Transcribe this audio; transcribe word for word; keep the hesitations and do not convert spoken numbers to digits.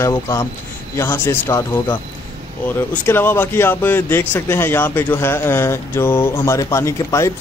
है वो काम यहाँ से स्टार्ट होगा। और उसके अलावा बाकी आप देख सकते हैं यहाँ पे जो है जो हमारे पानी के पाइप।